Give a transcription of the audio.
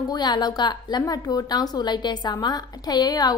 1900လောက်က လက်မှတ်ထိုးတောင်းဆိုလိုက်တဲ့စာမှာ အထက်ရဲရွာ